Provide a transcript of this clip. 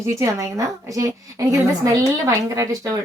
ചേച്ചി തന്നേക്കുന്ന. പക്ഷേ എനിക്കിതിന്റെ സ്മെല്ല് ഭയങ്കരമായിട്ട് ഇഷ്ടപ്പെട്ടു.